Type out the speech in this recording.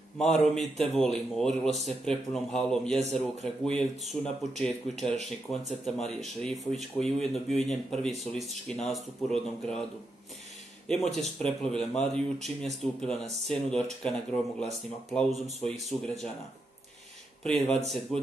Maro, mi te volimo, orilo se prepunom halom Jezeru u Kragujevcu na početku jučerašnjeg koncerta Marije Šerifović, koji je ujedno bio i njen prvi solistički nastup u rodnom gradu. Emocije su preplavile Mariju čim je stupila na scenu, dočekana gromoglasnim aplauzom svojih sugrađana. Prije 20 godina.